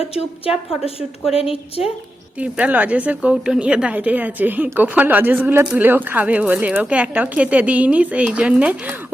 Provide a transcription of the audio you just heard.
চুপচাপ ফটোশ্যুট করে নিচ্ছে। তীব্রা লজেসের কৌটো নিয়ে দাঁড়িয়ে আছে, কখন লজেসগুলো তুলেও খাবে বলে। ওকে একটাও খেতে দিইনি, সেই জন্যে।